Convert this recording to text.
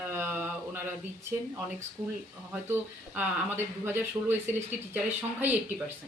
ওনারা দিচ্ছেন। অনেক স্কুল হয়তো আমাদের 2016 SLST টিচারের সংখ্যাই 80%।